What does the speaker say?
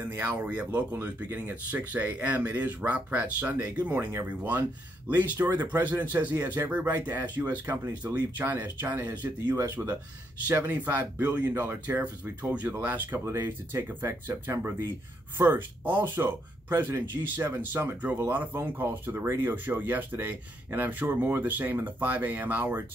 In the hour, we have local news beginning at 6 a.m. It is Rob Pratt Sunday. Good morning, everyone. Lead story, the president says he has every right to ask U.S. companies to leave China as China has hit the U.S. with a $75 billion tariff, as we've told you the last couple of days, to take effect September the 1st. Also, President G7 summit drove a lot of phone calls to the radio show yesterday, and I'm sure more of the same in the 5 a.m. hour.